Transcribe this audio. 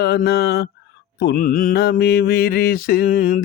పున్నమి విరిసింది.